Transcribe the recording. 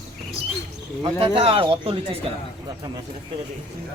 আর অত লিখিস কেন?